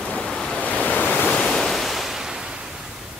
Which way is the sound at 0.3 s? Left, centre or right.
Centre.